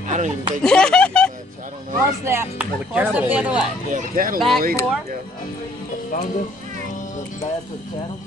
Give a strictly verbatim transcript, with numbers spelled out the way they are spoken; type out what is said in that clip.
I don't even think deer eat it much. I don't know. Four steps. Four Well, the cattle will steps the other way. Yeah, the cattle will eat Back four. it. Yeah. The fungus that's bad for the cattle.